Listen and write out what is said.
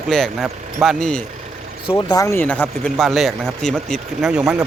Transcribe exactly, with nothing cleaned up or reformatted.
แรกนะครับ บ้านนี้ โซนทางนี้นะครับที่เป็นบ้านแรกนะครับ ที่มาติดแนวยงมันกับ